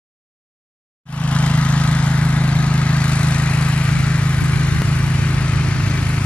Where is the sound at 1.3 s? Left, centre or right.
Left.